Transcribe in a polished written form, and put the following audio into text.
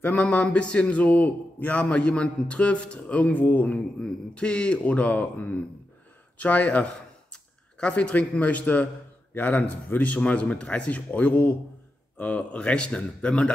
Wenn man mal ein bisschen so, ja, mal jemanden trifft, irgendwo einen Tee oder einen Chai, Kaffee trinken möchte, ja, dann würde ich schon mal so mit 30 Euro rechnen, wenn man da